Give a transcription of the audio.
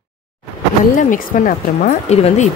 நல்லா மிக்ஸ் பண்ண அப்புறமா இது வந்து.